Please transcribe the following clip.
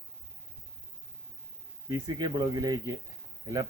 BCK ബ്ലോഗിലേക്ക് എല്ലാ